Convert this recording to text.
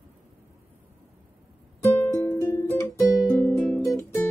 (no speech)